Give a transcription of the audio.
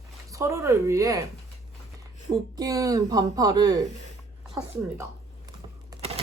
서로를 위해 웃긴 반팔을 샀습니다.